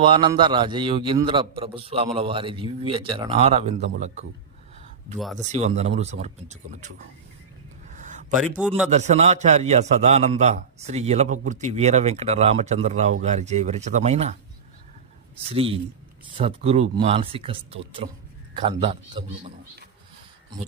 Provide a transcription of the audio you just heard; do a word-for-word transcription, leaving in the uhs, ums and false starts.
ఆనంద రాజయోగీంద్ర ప్రభుస్వాముల వారి దివ్య చరణారవిందములకు ద్వాదశి వందనములు సమర్పించుకొనుచు, పరిపూర్ణ దర్శనాచార్య సదానంద శ్రీ ఇలపకుర్తి వీర వెంకట రామచంద్రరావు గారిచే విరచితమైన శ్రీ సద్గురు మానసిక స్తోత్రం కందార్థములు మనం.